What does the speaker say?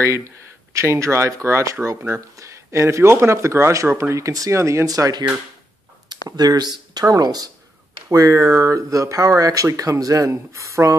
Chain drive garage door opener. And if you open up the garage door opener, you can see on the inside here, there's terminals where the power actually comes in from.